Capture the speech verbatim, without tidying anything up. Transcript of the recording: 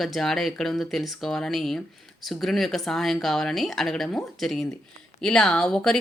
జాడ ఎక్కడ ఉందో తెలుసుకోవాలని సుగ్రీవుని యొక్క సహాయం కావాలని అడగడము జరిగింది. ఇలా ఒకరి.